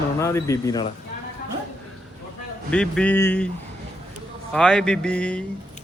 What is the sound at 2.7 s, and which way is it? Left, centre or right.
Speech, centre.